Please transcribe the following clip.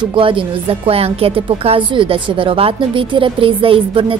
Godinu za koje ankete pokazuju da će verovatno biti repriza izborne.